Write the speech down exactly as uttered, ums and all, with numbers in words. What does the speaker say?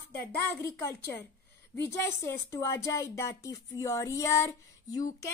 After the agriculture, Vijay says to Ajay that if you are here, you can.